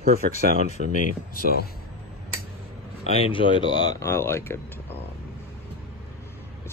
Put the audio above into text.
Perfect sound for me, so I enjoy it a lot. I like it.